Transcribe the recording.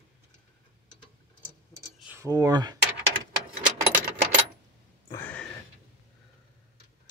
There's 4.